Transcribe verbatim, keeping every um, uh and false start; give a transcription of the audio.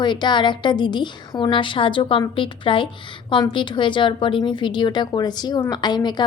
এটা আর একটা দিদি, ওনার সাজও কমপ্লিট, প্রায় কমপ্লিট হয়ে যাওয়ার পরে আমি ভিডিওটা করেছি। ওর আই মেকআপ।